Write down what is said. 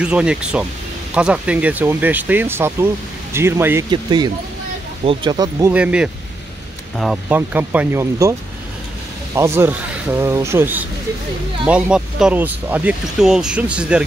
112 сом. Казак теңгеси 15 тыйын, сатуу 22 тыйын болуп жатат. Бул эми банк компаньондо. Азыр ошо маалыматтарыбыз объективдүү болуш үчүн сиздер.